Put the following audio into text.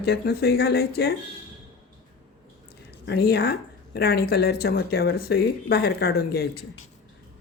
मोत्यातनं सुई घालायची आहे आणि या राणी कलरच्या मोत्यावर सुई बाहेर काढून घ्यायची.